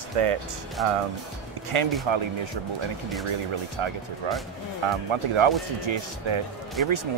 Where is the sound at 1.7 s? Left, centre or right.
Right.